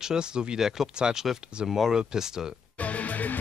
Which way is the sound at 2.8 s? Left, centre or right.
Left.